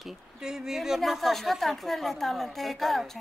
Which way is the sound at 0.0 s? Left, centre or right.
Centre.